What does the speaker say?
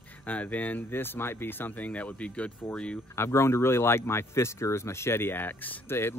Then this might be something that would be good for you. I've grown to really like my Fiskars machete axe. It